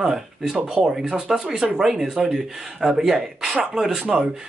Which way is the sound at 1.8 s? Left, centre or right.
Centre.